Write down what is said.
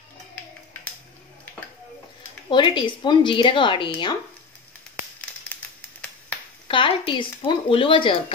1 teaspoon ജീരകം add ചെയ്യാം. 1/4 teaspoon ഉലുവ ചേർക്കാം.